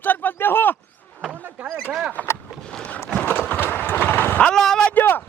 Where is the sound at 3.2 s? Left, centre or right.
Left.